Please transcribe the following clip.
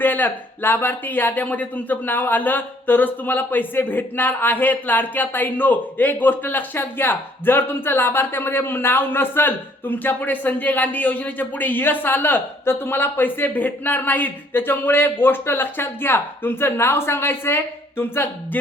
आल्यात. लाभार्थी याद्यामध्ये तुमचं नाव आलं तरच तुम्हाला पैसे भेटणार आहेत. लाडक्या ताईंनो, एक गोष्ट लक्षात घ्या, जर तुमचं लाभार्थ्यामध्ये नाव नसल, तुमच्या पुढे संजय गांधी योजनेच्या पुढे यस आलं तर तुम्हाला पैसे भेटणार नाहीत. त्याच्यामुळे गोष्ट लक्षात घ्या, तुमचं नाव सांगायचंय, तुमचा.